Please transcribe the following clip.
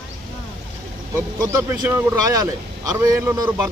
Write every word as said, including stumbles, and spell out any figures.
కొత్త పెన్షన్ కూడా రాయాలి. అరవై ఏళ్ళు ఉన్నారు.